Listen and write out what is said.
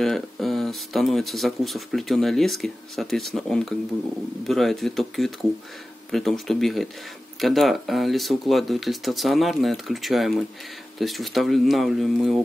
Становится закусов плетеной лески, соответственно, он как бы убирает виток к витку, при том, что бегает. Когда лесоукладыватель стационарный, отключаемый, то есть устанавливаем мы его.